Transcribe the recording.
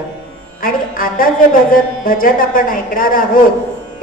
आणि आता जे भजन आपण ऐकणार आहोत.